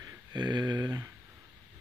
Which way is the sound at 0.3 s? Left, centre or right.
Right.